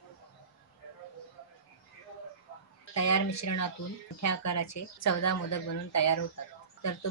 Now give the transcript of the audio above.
तयार मिश्रणातून मोठ्या आकाराचे 14 मोदक बनवून तयार होतात. तर.